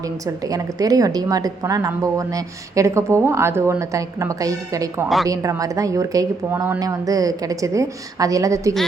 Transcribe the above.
அப்படின்னு சொல்லிட்டு. எனக்கு தெரியும் டிமார்ட்டுக்கு போனால் நம்ம ஒன்று எடுக்க போவோம், அது ஒன்று நம்ம கைக்கு கிடைக்கும் அப்படின்ற மாதிரி தான் இவர் கைக்கு போனோடனே வந்து கிடைச்சிது. அது எல்லாத்தையும் தூக்கி.